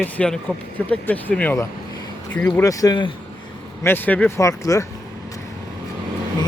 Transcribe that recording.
Yani köpek beslemiyorlar. Çünkü burasının mezhebi farklı.